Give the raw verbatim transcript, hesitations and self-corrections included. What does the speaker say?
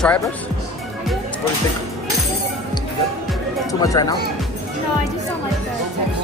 Try it, bros? What do you think? Too much right now? No, I just don't like the texture.